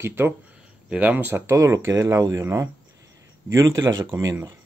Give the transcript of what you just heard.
Poquito, le damos a todo lo que dé el audio, ¿no? Yo no te las recomiendo.